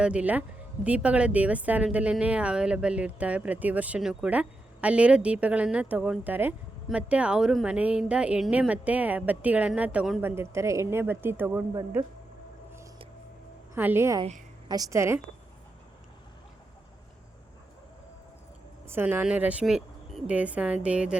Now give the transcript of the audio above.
ಇರೋದಿಲ್ಲ. ದೀಪಗಳು ದೇವಸ್ಥಾನದಲ್ಲೇ ಅವೈಲಬಲ್ ಇರ್ತವೆ ಪ್ರತಿ ವರ್ಷವೂ ಕೂಡ. ಅಲ್ಲಿರೋ ದೀಪಗಳನ್ನು ತಗೊತಾರೆ. ಮತ್ತು ಅವರು ಮನೆಯಿಂದ ಎಣ್ಣೆ ಮತ್ತು ಬತ್ತಿಗಳನ್ನು ತಗೊಂಡು ಬಂದಿರ್ತಾರೆ. ಎಣ್ಣೆ ಬತ್ತಿ ತಗೊಂಡು ಬಂದು ಅಲ್ಲಿ ಹಚ್ತಾರೆ. ಸೊ ನಾನು ರಶ್ಮಿ ದೇವಸ್ಥಾನ ದೇವಿ.